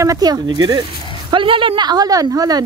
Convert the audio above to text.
Matthew. Can you get it? Hold on, hold on, hold on, hold on.